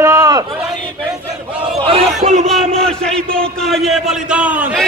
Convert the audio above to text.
अरे पुलवामा शहीदों का ये बलिदान।